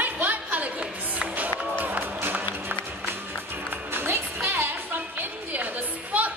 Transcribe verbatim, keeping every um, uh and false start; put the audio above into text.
White Pelicans. Next pair from India, the Spot.